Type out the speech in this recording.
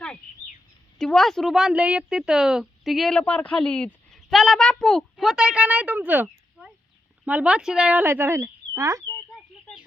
ती वासरू बांधले एक तिथं, ती गेलं पार खालीच. चला बापू, होतंय का नाही तुमचं? मला भात शिजाय घालायचं राहिलं. हा.